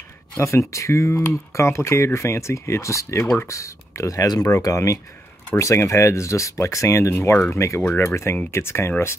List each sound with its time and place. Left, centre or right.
0.4 s speech: left